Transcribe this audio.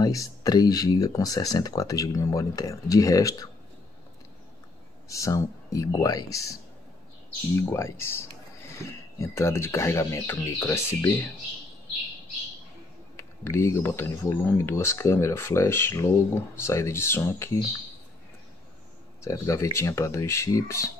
Mais 3 GB com 64 GB de memória interna. De resto, são iguais. Iguais. Entrada de carregamento micro USB. Liga, botão de volume, duas câmeras, flash, logo, saída de som aqui. Certo? Gavetinha para dois chips.